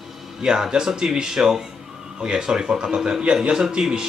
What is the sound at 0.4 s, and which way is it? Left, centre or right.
Speech, centre.